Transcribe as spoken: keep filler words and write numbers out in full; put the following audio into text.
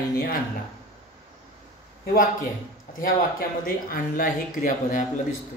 आईने आणला हे वाक्य आहे. आता ह्या वाक्यामध्ये आणला हे क्रियापद आहे आपल्याला दिसतोय.